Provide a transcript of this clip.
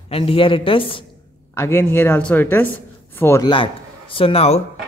And here it is, again here also it is 4 lakh. So now